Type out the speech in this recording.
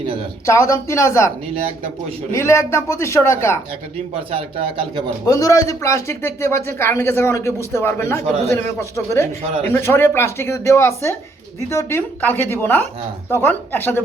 3000। চাওয়া দাম 3000। নিলে একদম 2500। নিলে একদম 2500 টাকা। একটা ডিম পারছে, আরেকটা কালকে পারবো। বন্ধুরা, এই যে প্লাস্টিক দেখতে পাচ্ছেন, কারণ গেছে অনেকে বুঝতে পারবেন না, একটু বুঝে নেবেন কষ্ট করে। ডিম সরা ডিমটা সরিয়ে প্লাস্টিক দেওয়া আছে। দ্বিতীয় ডিম কালকে দিব না, হ্যাঁ। তখন একসাথে।